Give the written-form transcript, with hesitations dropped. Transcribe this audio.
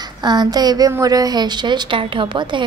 ତ ଏବେ ମୋର hair style start ହେବ। ତ।